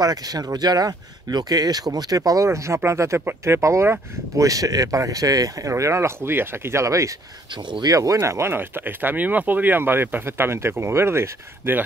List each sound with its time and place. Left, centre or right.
0.0 s speech: right
4.4 s speech: right
7.9 s speech: right
8.2 s speech: right